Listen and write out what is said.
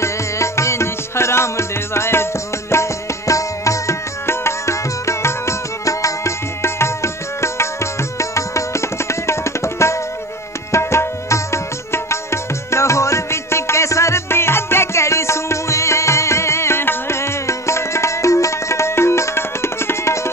इंज शरम देवाए ढोले। लाहौर विच कैसर दी अग्गे केड़ी सूए।